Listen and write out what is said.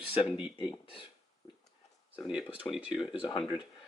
78. 78 plus 22 is 100.